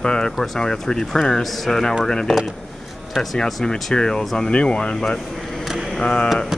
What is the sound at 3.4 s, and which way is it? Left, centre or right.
Speech, centre.